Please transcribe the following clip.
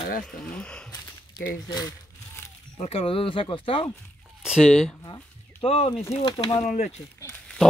Gastos, ¿no? Que dice, porque a los dos nos ha costado. Sí. Ajá. Todos mis hijos tomaron leche.